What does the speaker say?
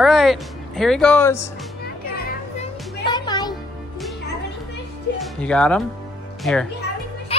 All right, here he goes. Bye-bye. Do we have any fish too? You got him? Here. Do we have any fish?